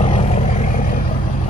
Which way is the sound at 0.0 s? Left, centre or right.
Left.